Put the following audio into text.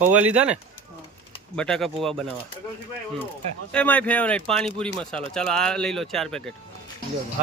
પૌવા લીધા ને, બટાકા પૌવા બનાવવા. એ my favourite panipuri મસાલો. ચાલો, આ લઈ લો ચાર પેકેટ.